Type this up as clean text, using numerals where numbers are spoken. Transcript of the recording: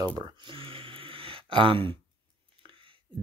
Sober.